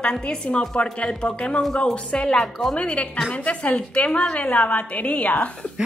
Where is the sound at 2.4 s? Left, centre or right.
Centre.